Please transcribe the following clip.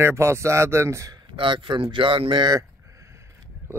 Here, Paul Sadlins, back from John Mayer.